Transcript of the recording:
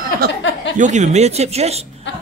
You're giving me a tip, Jess?